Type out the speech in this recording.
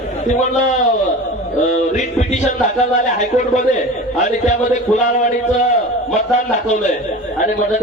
ते म्हणलं, writ petition दाखल झाले हायकोर्टमध्ये आणि त्यामध्ये कुलारवाडीचं मतदान दाखवलंय. आणि म्हटलं.